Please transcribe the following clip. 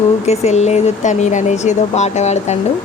ఊరికే సెల్లే చూస్తా నేను అనేసి ఏదో పాట పాడుతాడు.